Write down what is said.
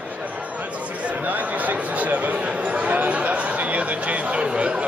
1967, and that was the year that James Orwell.